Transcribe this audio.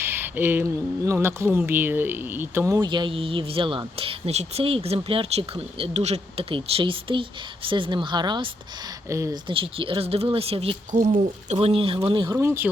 Ну, на клумбі, і тому я її взяла. Значить, цей екземплярчик дуже такий чистий, все з ним гаразд. Значить, роздивилася, в якому вони ґрунті.